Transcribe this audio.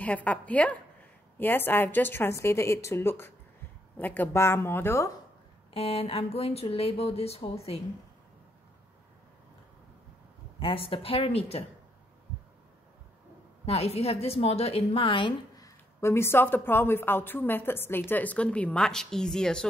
Have up here. Yes, I've just translated it to look like a bar model, and I'm going to label this whole thing as the perimeter. Now, if you have this model in mind, when we solve the problem with our two methods later, it's going to be much easier. So